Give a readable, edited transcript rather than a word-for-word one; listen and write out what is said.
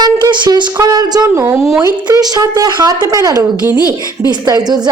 শেষ করার জন্য মৈত্রীর সাথে হাত মেলালো গিনি। বিস্তারিত।